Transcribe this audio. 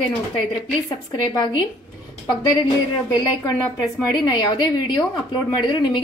ನೋಡ್ತಾ ಇದ್ರೆ please subscribe ಆಗಿ ಪಕ್ಕದಲ್ಲಿರೋ ಬೆಲ್ ಐಕಾನ್ನ ಪ್ರೆಸ್ ಮಾಡಿ. ನಾ ಯಾವುದೇ ವಿಡಿಯೋ ಅಪ್ಲೋಡ್ ಮಾಡಿದ್ರು ನಿಮಗೆ.